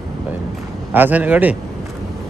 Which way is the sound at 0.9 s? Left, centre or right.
Centre.